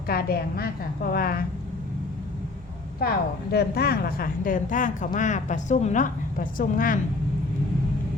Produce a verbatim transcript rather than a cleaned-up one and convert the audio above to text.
กาแดงมากค่ะ เพราะว่า เฝ้าเดินทางล่ะค่ะ เดินทางเข้ามาประชุมเนาะประชุมงาน